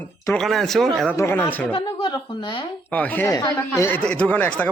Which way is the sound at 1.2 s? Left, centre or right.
Left.